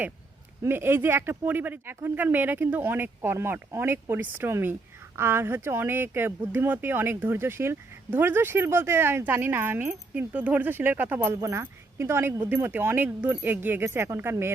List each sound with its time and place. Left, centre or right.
0.6 s a woman's voice: right